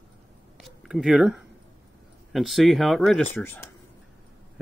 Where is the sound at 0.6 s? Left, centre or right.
Centre.